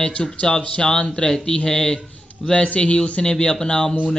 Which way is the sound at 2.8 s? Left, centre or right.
Left.